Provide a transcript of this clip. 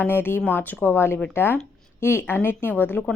అనేది మార్చుకోవాలి బిడ్డ. ఈ అన్నిటినీ వదులుకున్న.